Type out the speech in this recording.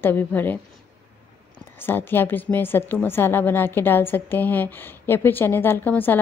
तभी भरें। साथ ही आप इसमें सत्तू मसाला बना के डाल सकते हैं या फिर चने दाल का मसाला।